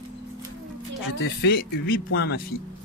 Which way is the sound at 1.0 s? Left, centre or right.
Left.